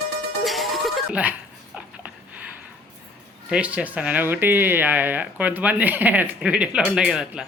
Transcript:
Taste చేస్తాను నేను ఒకటి. కొంతమంది వీడియోలో ఉన్నాయి కదా అట్లా.